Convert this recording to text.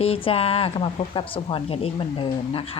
ดีจ้าก็มาพบกับสุพรกันอีกเหมือนเดิมนะคะ